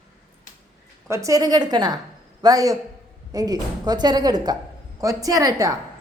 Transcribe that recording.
കൊച്ചേരം കെടുക്കണ വായോ, എങ്കി കൊച്ചേരം കെടുക്കാം. കൊച്ചേരട്ടാ.